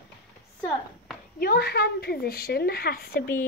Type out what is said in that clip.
So, your hand position has to be